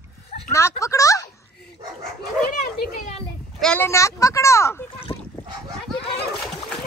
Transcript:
નાક પકડો, પહેલે નાક પકડો.